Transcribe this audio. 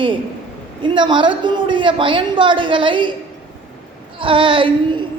இந்த மரத்தினுடைய பயன்பாடுகளை.